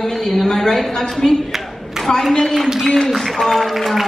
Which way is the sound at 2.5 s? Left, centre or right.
Centre.